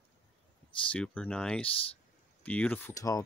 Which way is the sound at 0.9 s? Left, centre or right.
Centre.